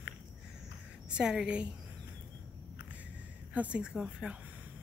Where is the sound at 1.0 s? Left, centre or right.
Centre.